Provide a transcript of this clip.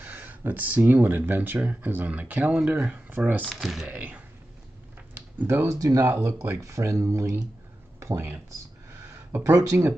Let's see what adventure is on the calendar for us today. Those do not look like friendly plants. Approaching a